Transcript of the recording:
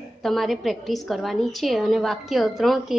તમારે પ્રેક્ટિસ કરવાની છે અને વાક્ય ત્રણ કે.